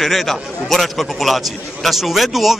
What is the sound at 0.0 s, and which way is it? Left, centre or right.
A man's voice, centre.